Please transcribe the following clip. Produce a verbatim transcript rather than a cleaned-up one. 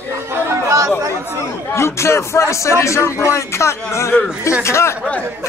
You can't front and say this young boy ain't cut, man. He cut.